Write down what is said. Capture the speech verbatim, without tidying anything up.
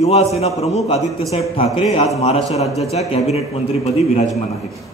युवा सेना प्रमुख आदित्यसाहेब ठाकरे आज महाराष्ट्र राज्याच्या कॅबिनेट मंत्रीपदी विराजमान आहेत.